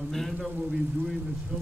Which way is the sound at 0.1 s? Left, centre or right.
Centre.